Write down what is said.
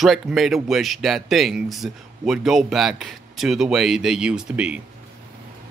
Shrek made a wish that things would go back to the way they used to be.